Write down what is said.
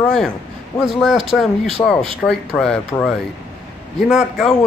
Around. When's the last time you saw a straight pride parade? You're not going.